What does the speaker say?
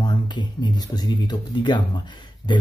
Anche nei dispositivi top di gamma.